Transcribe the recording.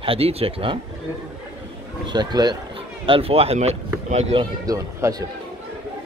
حديد شكله، ها؟ شكله 1000 واحد ما يقدرون يهدونه، خشب.